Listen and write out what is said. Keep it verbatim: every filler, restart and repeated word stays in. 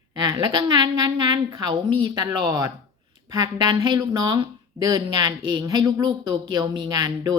อ่าแล้วก็งานงานงานเขามีตลอดผลักดันให้ลูกน้องเดินงานเองให้ลูกๆโตเกียวมีงานโดย